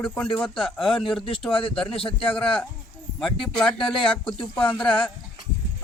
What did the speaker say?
ಕೂಡಿಕೊಂಡು ಇವತ್ತು ಅನಿರ್ದಿಷ್ಟವಾದ ಧರಣಿ ಸತ್ಯಾಗ್ರಹ ಮಡ್ಡಿ ಪ್ಲಾಟ್ನಲ್ಲೇ ಯಾಕೆ ಕೂತೀವಪ್ಪ ಅಂದ್ರೆ.